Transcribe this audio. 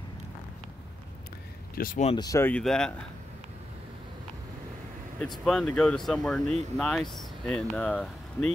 Just wanted to show you that. It's fun to go to somewhere neat, nice, and neat.